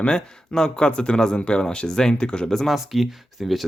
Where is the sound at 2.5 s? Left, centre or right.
Centre.